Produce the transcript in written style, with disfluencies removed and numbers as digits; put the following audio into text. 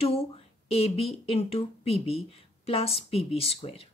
2AB into PB plus PB square.